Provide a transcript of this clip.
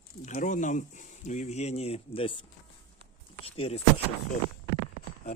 Грона у Євгенії десь 400-600.